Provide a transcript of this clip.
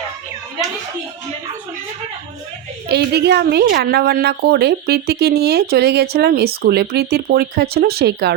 এইদিকে আমি রান্নাবান্না করে প্রীতিকে নিয়ে চলে গেছিলাম স্কুলে, প্রীতির পরীক্ষা ছিল সেই কারণে।